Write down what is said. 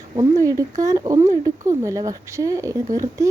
ഒന്നും എടുക്കുകയൊന്നുമില്ല, പക്ഷേ വെറുതെ.